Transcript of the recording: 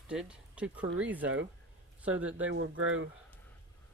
To Carrizo so that they will grow.